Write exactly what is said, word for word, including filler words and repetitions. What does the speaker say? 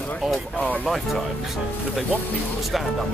Of our lifetimes, and if they want people to stand up.